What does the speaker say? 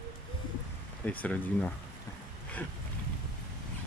To jest rodzina.